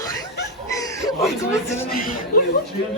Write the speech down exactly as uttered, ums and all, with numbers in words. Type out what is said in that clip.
Altıma sıçtım.